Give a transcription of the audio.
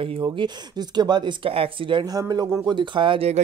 रही होगी, जिसके बाद इसका एक्सीडेंट हमें लोगों को दिखाया जाएगा।